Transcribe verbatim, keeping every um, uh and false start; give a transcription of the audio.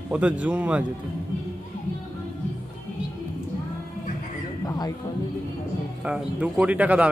ও তো জুম আছে তো। High quality. হ্যাঁ, দু কোটি টাকা দাম।